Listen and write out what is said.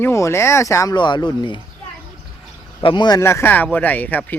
ยู่แล้วสามล้อรุ่นนี้ ประเมินราคาบ่ได้ครับพี่